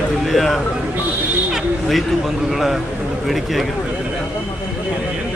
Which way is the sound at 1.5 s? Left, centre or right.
Centre.